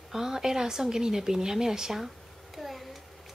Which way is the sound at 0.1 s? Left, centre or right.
Centre.